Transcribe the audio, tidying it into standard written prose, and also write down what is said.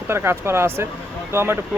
সুতার কাজ করা আছে। তো আমরা একটু।